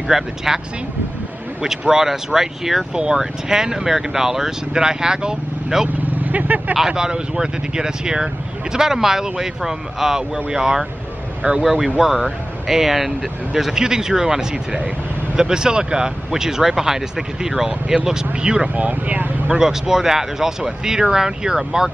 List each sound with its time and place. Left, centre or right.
0.1 s speech: centre
1.6 s speech: centre
6.2 s vehicle: right
6.7 s speech: centre
18.8 s speech: right
19.6 s speech: centre